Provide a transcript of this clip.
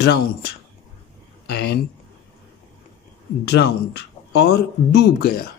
Drowned, and drowned, और डूब गया।